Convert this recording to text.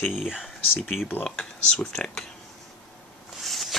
CPU block, Swiftech.